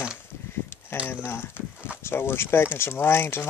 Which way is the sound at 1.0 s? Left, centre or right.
Left.